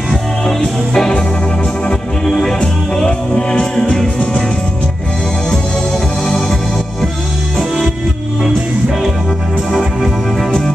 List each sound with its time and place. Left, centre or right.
0.6 s music: centre
2.2 s music: centre
7.5 s music: centre
9.7 s music: centre